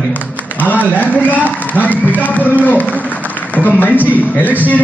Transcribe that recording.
అలా లేకుండా నాకు పిఠాపురంలో ఒక మంచి ఎలక్షన్.